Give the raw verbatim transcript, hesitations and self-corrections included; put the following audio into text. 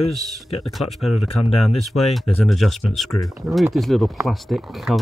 Get the clutch pedal to come down this way. There's an adjustment screw. Remove this little plastic cover.